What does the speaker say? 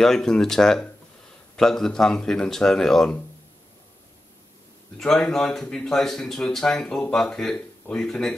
Open the tap, plug the pump in and turn it on. The Drainline can be placed into a tank or bucket, or you can